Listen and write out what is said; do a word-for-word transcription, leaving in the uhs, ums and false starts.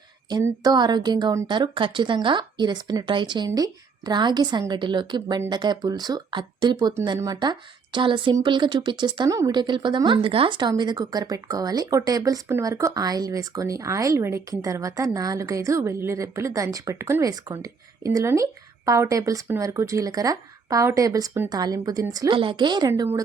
ఎంతో ఆరోగ్యంగా ఉంటారు. ఖచ్చితంగా ఈ రెసిపీని ట్రై చేయండి. రాగి సంగటిలోకి బెండకాయ పులుసు అద్దరిపోతుందనమాట. చాలా సింపుల్గా చూపించేస్తాను, వీడియోకి వెళ్ళిపోదామా? ముందుగా స్టవ్ మీద కుక్కర్ పెట్టుకోవాలి. ఓ టేబుల్ స్పూన్ వరకు ఆయిల్ వేసుకొని, ఆయిల్ వేడెక్కిన తర్వాత నాలుగైదు వెల్లుల్లి రెబ్బలు దంచి పెట్టుకుని వేసుకోండి. ఇందులోని పావు టేబుల్ స్పూన్ వరకు జీలకర్ర, పావు టేబుల్ స్పూన్ తాలింపు దినుసులు, అలాగే రెండు మూడు.